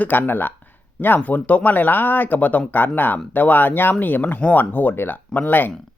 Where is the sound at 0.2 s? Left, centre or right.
Left.